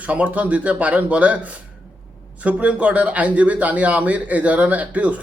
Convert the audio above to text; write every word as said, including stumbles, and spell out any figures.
সমর্থন দিতে পারেন বলে সুপ্রিম কোর্টের আইনজীবী তানিয়া আমির এই ধরনের একটি।